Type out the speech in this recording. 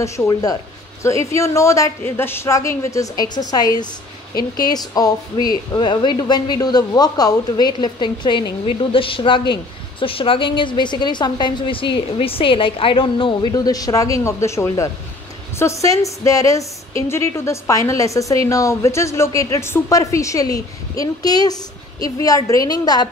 Shoulder. So if you know that the shrugging, which is exercise, in case of we do when we do the workout, weightlifting training, we do the shrugging. So shrugging is basically, sometimes we say like, I don't know, we do the shrugging of the shoulder. So since there is injury to the spinal accessory nerve, which is located superficially, in case if we are draining the